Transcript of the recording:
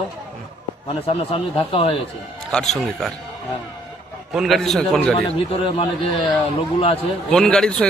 মানে সামনাসামনি ধাক্কা হয়ে গেছে। কার সঙ্গে কার? হ্যাঁ। কোন গাড়ির সঙ্গে কোন গাড়ি? মানে ভিতরে মানে যে লোকগুলো আছে। কোন গাড়ির সঙ্গে?